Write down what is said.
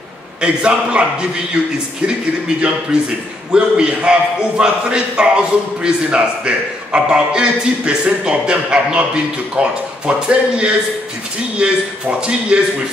Example I'm giving you is Kirikiri Medium Prison, where we have over 3,000 prisoners there. About 80% of them have not been to court for 10 years, 15 years, 14 years. We've